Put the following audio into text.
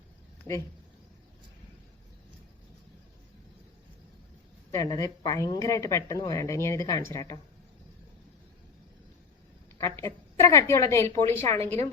ഇതേ ഇതുണ്ട്, അത് ഭയങ്കരമായിട്ട് പെട്ടെന്ന് പോയണ്ട. ഇനി ഞാനിത് കാണിച്ചു തരാം കേട്ടോ. എത്ര കട്ടിയുള്ള നെയിൽ പോളിഷ് ആണെങ്കിലും.